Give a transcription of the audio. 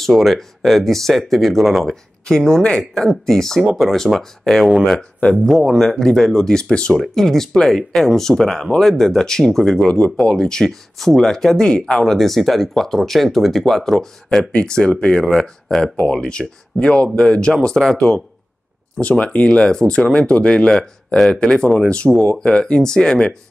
Spessore di 7,9, che non è tantissimo, però insomma è un buon livello di spessore. Il display è un Super AMOLED da 5,2 pollici Full HD, ha una densità di 424 pixel per pollice. Vi ho già mostrato insomma il funzionamento del telefono nel suo insieme.